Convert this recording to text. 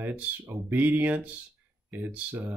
It's obedience. It's